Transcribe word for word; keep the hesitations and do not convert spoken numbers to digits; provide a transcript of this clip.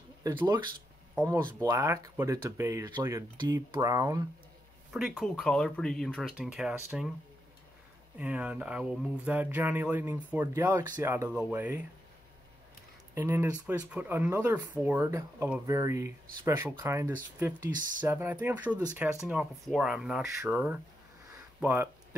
It looks almost black, but it's a beige. It's like a deep brown. Pretty cool color, pretty interesting casting. And I will move that Johnny Lightning Ford Galaxie out of the way. And in its place, put another Ford of a very special kind, this fifty-seven. I think I've showed this casting off before, I'm not sure. But